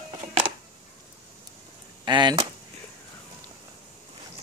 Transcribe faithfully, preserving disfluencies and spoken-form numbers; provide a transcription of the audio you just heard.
And.